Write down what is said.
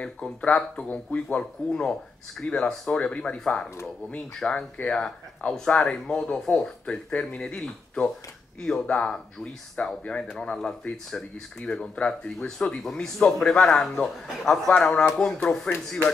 Nel contratto con cui qualcuno scrive la storia prima di farlo, comincia anche a usare in modo forte il termine diritto. Io da giurista, ovviamente non all'altezza di chi scrive contratti di questo tipo, mi sto preparando a fare una controffensiva.